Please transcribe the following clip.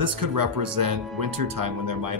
This could represent wintertime when there might